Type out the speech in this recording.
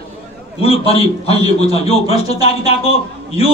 मुलुकभरि फैलिएको छ। यो भ्रष्टाचारिताको यो।